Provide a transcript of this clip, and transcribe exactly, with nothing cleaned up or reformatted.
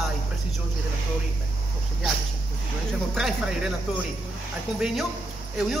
I prestigiosi relatori, beh, forse gli altri sono prestigiosi, siamo tre fra i relatori al convegno e ognuno.